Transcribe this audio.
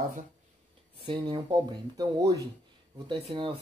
Sem nenhum problema. Então hoje eu vou estar ensinando.